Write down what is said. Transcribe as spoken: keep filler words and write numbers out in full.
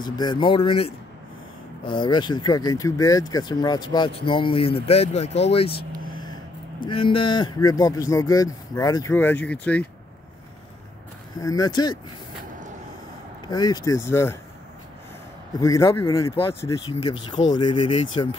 There's a bad motor in it. Uh, the rest of the truck ain't too bad. It's got some rot spots normally in the bed, like always. And uh, rear bumper's no good. Rotted through, as you can see. And that's it. Okay, if there's, uh, if we can help you with any parts of this, you can give us a call at eight eight eight, seven